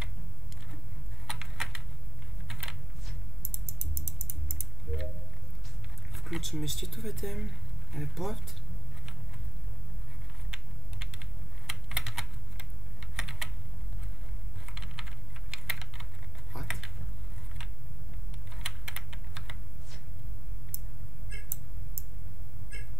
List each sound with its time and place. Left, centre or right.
1.2 s typing: centre
3.5 s typing: left
6.1 s a sound: centre
6.6 s speech: centre
10.5 s typing: centre
14.7 s typing: centre
16.5 s a sound: centre
18.6 s typing: centre